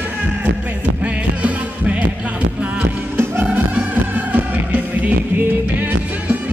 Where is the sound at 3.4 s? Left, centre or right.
Right.